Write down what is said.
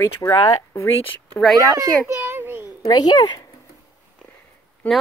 Reach right out here. Right here. No.